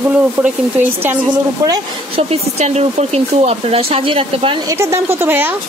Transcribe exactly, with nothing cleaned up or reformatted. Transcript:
গুলোর উপরে কিন্তু এই স্ট্যান্ডগুলোর উপরে, শোপিস স্ট্যান্ডের উপর কিন্তু আপনারা সাজিয়ে রাখতে পারেন। এটার দাম কত ভাইয়া?